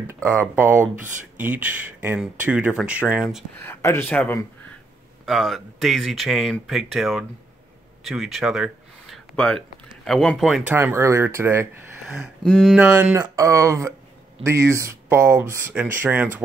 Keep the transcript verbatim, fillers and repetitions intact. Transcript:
Uh, bulbs each in two different strands. I just have them uh, daisy chained, pigtailed to each other. But at one point in time earlier today, none of these bulbs and strands